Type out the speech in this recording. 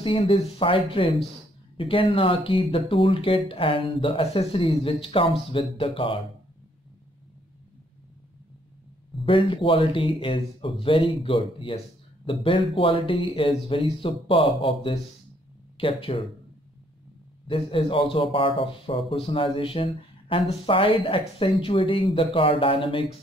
See in these side trims, you can keep the toolkit and the accessories which comes with the car. Build quality is very good. Yes, the build quality is very superb of this Kaptur. This is also a part of personalization, and the side accentuating the car dynamics.